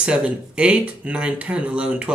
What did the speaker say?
7, 8, 9, 10, 11, 12.